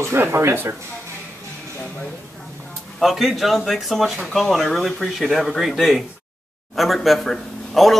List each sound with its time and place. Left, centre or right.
0.0 s speech: right
3.0 s a man's voice: centre